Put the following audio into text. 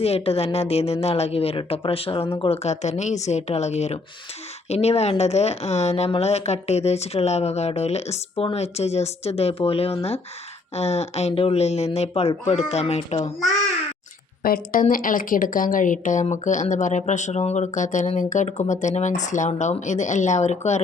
ആയിട്ട് തന്നെ അതിൽ നിന്ന് ഇളകി വരും കേട്ടോ. പ്രഷറൊന്നും കൊടുക്കാതെ തന്നെ ഈസി ആയിട്ട് ഇളകി വരും. ഇനി വേണ്ടത് നമ്മൾ കട്ട് ചെയ്ത് വെച്ചിട്ടുള്ള അവകാഡോയിൽ സ്പൂൺ വെച്ച് ജസ്റ്റ് ഇതേപോലെ ഒന്ന് അതിന്റെ ഉള്ളിൽ നിന്ന് ഈ പൾപ്പ് എടുത്താൽ മതി കേട്ടോ. പെട്ടെന്ന് ഇളക്കിയെടുക്കാൻ കഴിയട്ടെ. നമുക്ക് എന്താ പറയുക, പ്രഷറൊന്നും കൊടുക്കാതെ തന്നെ നിങ്ങൾക്ക് എടുക്കുമ്പോൾ തന്നെ മനസ്സിലാവുണ്ടാവും. ഇത് എല്ലാവർക്കും.